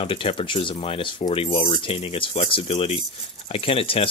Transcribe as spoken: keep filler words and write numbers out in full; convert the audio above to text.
To temperatures of minus forty while retaining its flexibility. I can attest.